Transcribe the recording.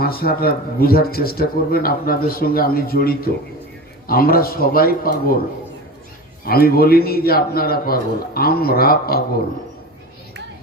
ভাষাটা বোঝার চেষ্টা করবেন, আপনাদের সঙ্গে আমি জড়িত। আমরা সবাই পাগল, আমি বলিনি যে আপনারা পাগল, আমরা পাগল।